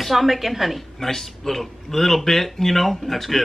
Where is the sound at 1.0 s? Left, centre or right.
Centre.